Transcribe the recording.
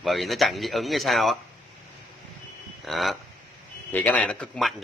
Bởi vì nó chẳng dị ứng hay sao á. Đó. Thì cái này nó cực mạnh.